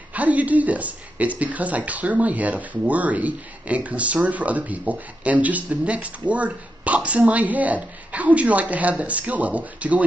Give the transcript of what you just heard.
How do you do this? It's because I clear my head of worry and concern for other people, and just the next word pops in my head. How would you like to have that skill level to go